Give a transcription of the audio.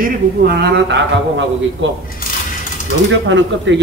부분 하나하나 다 가공하고 있고 용접하는 껍데기.